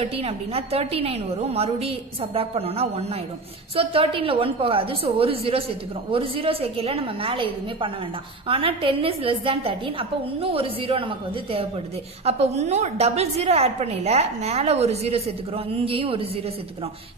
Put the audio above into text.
13 அப்படின்னா 39 வரும். மறுபடியும் சப்ராக்ட் பண்ணோம்னா 1 ஆயிடும். ஸோ 13ல 1 போகாது. ஸோ ஒரு 0 சேர்த்துக்கிறோம். ஒரு 0 சேர்க்கையில நம்ம மேலே எதுவுமே பண்ண வேண்டாம். ஆனால் 10 is less than 13. அப்போ இன்னும் ஒரு 0 நமக்கு வந்து தேவைப்படுது. அப்போ இன்னும் டபுள் 0 ஆட் பண்ணையில மேலே ஒரு 0 சேர்த்துக்கிறோம், இங்கேயும் ஒரு 0 சேர்த்துக்கிறோம்.